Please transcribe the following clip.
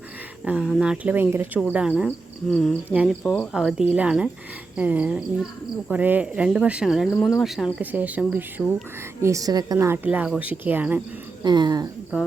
നാട്ടിൽ ഭയങ്കര ചൂടാണ്. ഞാനിപ്പോൾ അവധിയിലാണ്. ഈ കുറേ 2-3 വർഷങ്ങൾക്ക് ശേഷം വിഷു, ഈസ്റ്ററൊക്കെ നാട്ടിൽ ആഘോഷിക്കുകയാണ്. ഇപ്പോൾ.